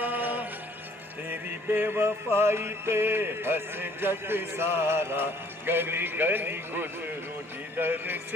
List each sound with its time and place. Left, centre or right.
0.0 s music: right
1.7 s a sound: right
7.7 s music: right